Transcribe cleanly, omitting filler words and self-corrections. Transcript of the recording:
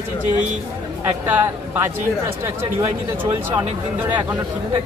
যে এই একটা বাজে ইনফ্রাস্ট্রাকচার ইউআইটিতে চলছে অনেক দিন ধরে, এখনও ঠিকঠাক।